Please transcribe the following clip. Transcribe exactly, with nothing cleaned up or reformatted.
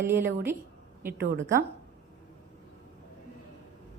മല്ലിയില കൂടി ഇട്ട് കൊടുക്കാം.